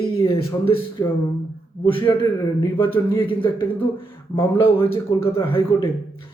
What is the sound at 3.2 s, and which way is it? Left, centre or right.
Speech, centre.